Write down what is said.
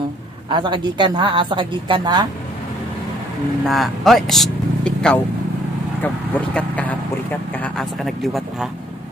Asa ka gikan ha? Asa ka gikan ha? Na, oy, shh, ikaw. Ikaw, burikat ka ha, burikat ka ha. Asa ka nagliwat ha?